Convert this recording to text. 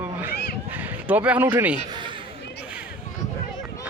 টপে এখন উঠেনি।